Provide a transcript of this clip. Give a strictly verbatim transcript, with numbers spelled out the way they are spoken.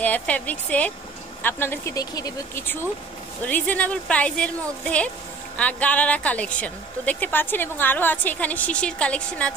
ফ্যাব্রিক্সে আপনাদেরকে দেখিয়ে দেব কিছু রিজনেবল প্রাইজের মধ্যে গারারা কালেকশন। তো দেখতে পাচ্ছেন, এবং আরও আছে এখানে শিশির কালেকশন আছে।